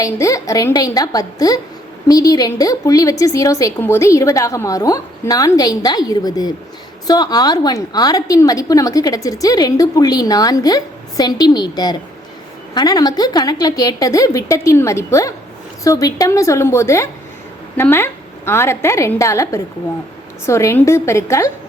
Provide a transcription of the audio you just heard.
5, 2 ஐந்தா 10, மீதி 2, புள்ளி வச்சு 0 சேர்க்கும்போது 20ஆக மாறும். 4 ஐந்தா 20. ஸோ R1 ஆரத்தின் மதிப்பு நமக்கு கிடச்சிருச்சு 2.4 சென்டிமீட்டர். ஆனால் நமக்கு கணக்கில் கேட்டது விட்டத்தின் மதிப்பு. ஸோ விட்டம்னு சொல்லும்போது நம்ம ஆரத்தை ரெண்டால் பெருக்குவோம். ஸோ 2 பெருக்கல்.